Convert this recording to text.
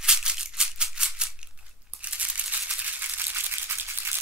(no speech)